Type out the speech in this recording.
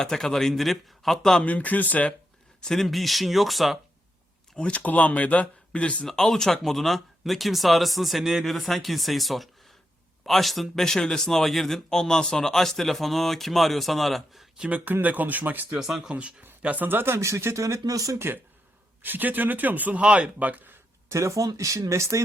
Kadar indirip hatta mümkünse senin bir işin yoksa o hiç kullanmayı da bilirsin. Al uçak moduna, ne kimse arasın seni ne de sen kimseyi sor. Açtın, 5 Eylül'de sınava girdin. Ondan sonra aç telefonu, kimi arıyorsan ara. Kimle konuşmak istiyorsan konuş. Ya sen zaten bir şirket yönetmiyorsun ki. Şirket yönetiyor musun? Hayır. Bak, telefon işin mesleğin.